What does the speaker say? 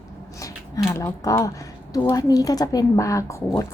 แล้วก็ตัวนี้ก็จะเป็นบาร์โค้ด